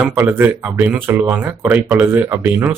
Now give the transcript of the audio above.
பழுது அப்படின்னு சொல்லுவாங்க, குறைப்பழுது அப்படின்னு.